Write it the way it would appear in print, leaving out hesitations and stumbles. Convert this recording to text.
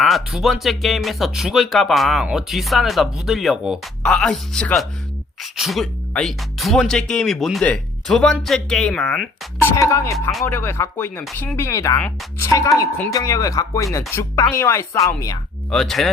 아, 두 번째 게임에서 죽을까봐 뒷산에다 묻으려고. 잠깐. 죽을, 아니, 두 번째 게임이 뭔데? 두 번째 게임은 최강의 방어력을 갖고 있는 핑빙이랑 최강의 공격력을 갖고 있는 죽방이와의 싸움이야. 쟤네.